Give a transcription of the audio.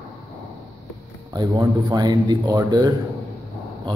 I want to find the order of